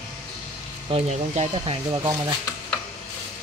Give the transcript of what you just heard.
Rồi nhờ con trai test hàng cho bà con mình đây.